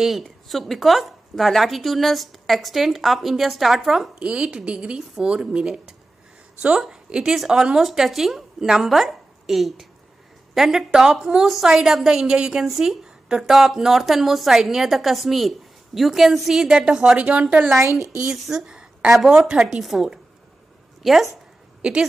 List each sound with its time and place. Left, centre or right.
0.2 s a woman's voice: centre
4.1 s speech: right
7.1 s a woman's voice: centre
12.6 s a woman's voice: centre
13.0 s a sound: centre
13.5 s a woman's voice: centre
17.2 s speech: right
18.5 s a sound: centre
19.3 s a woman's voice: centre
19.8 s a woman's voice: centre